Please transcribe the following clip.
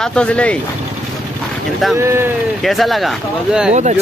तो जिले कैसा लगा? बहुत अच्छा।